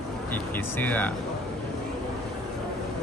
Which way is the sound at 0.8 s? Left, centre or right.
Centre.